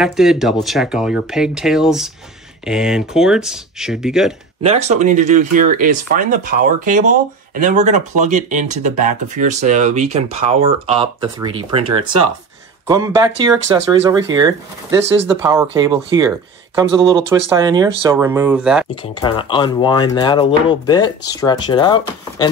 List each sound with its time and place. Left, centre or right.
0.0 s speech: centre
4.6 s speech: right
12.8 s speech: centre
19.2 s speech: centre